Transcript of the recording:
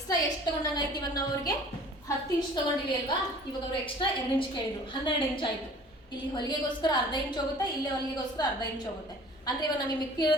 Extra ಎಷ್ಟು ತಗೊಂಡಂಗಾಯ್ತು ಇವಾಗ ನಾವು ಅವ್ರಿಗೆ? 10 ಇಂಚ್ ತಗೊಂಡಿವಿ ಅಲ್ವಾ? ಇವಾಗ ಅವರು ಎಕ್ಸ್ಟ್ರಾ 2 ಇಂಚ್ ಕೇಳಿದ್ರು, 12 ಇಂಚ್ ಆಯ್ತು. ಇಲ್ಲಿ ಹೊಲಿಗೆಗೋಸ್ಕರ ಅರ್ಧ ಇಂಚ್ ಹೋಗುತ್ತೆ, ಇಲ್ಲಿ ಹೊಲಿಗೆಗೋಸ್ಕರ ಅರ್ಧ ಇಂಚ್ ಹೋಗುತ್ತೆ. ಅಂದ್ರೆ ಇವಾಗ ನಮಗೆ ಮಿಕ್ಕಿರೋ.